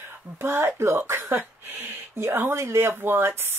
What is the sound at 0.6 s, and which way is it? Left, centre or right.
Speech, right.